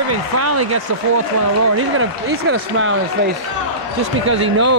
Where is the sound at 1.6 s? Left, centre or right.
Right.